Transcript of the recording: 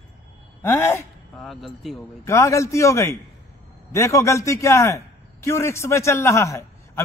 हैं? हाँ, गलती हो गई। क्या गलती हो गई? देखो गलती क्या है, क्यों रिस्क में चल रहा है?